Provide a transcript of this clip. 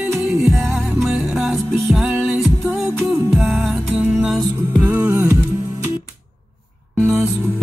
Мы разбежались кто куда, ты нас убила. Нас.